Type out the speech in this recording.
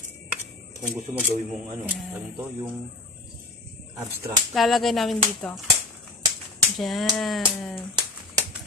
Kung gusto mo gawin mong ano, ano to, yung abstract. Lalagay namin dito. Diyan.